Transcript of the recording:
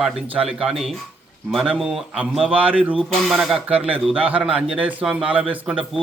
పాటించాలి. కానీ మనము అమ్మవారి రూపం మనకు అక్కర్లేదు. ఉదాహరణ, ఆంజనేయ స్వామి మాల వేసుకుంటే.